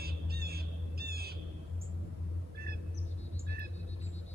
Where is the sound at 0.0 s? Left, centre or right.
Right.